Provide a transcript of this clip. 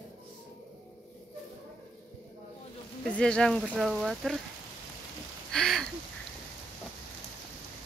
Бізде жаңбыр жауып жатыр.